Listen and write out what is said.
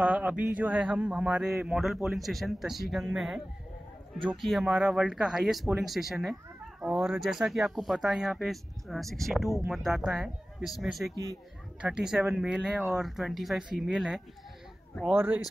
अभी जो है हम हमारे model polling station Tashigang में हैं, जो कि हमारा वर्ल्ड का highest polling station है। और जैसा कि आपको पता है यहाँ पे 62 मतदाता हैं, जिसमें से कि 37 मेल हैं और 25 फीमेल हैं। और इस